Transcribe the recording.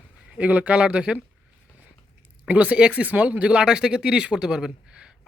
এগুলো কালার দেখেন, এগুলো হচ্ছে এক্স স্মল, যেগুলো 28 থেকে 30 পড়তে পারবেন।